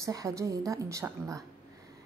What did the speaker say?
صحة جيدة إن شاء الله.